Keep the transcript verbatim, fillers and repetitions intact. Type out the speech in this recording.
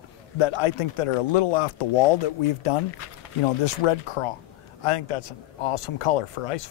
That I think that are a little off the wall that we've done. You know, this red craw, I think that's an awesome color for ice.